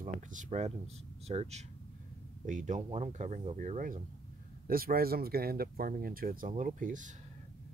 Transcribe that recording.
Them can spread and search, but you don't want them covering over your rhizome. This rhizome is going to end up forming into its own little piece.